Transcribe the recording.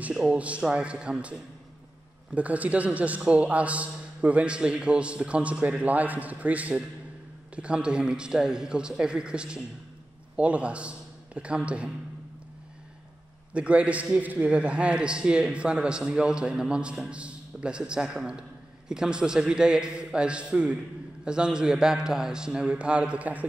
Should all strive to come to. Because he doesn't just call us, who eventually he calls to the consecrated life and to the priesthood, to come to him each day. He calls every Christian, all of us, to come to him. The greatest gift we have ever had is here in front of us on the altar in the monstrance, the Blessed Sacrament. He comes to us every day as food. As long as we are baptized, we're part of the Catholic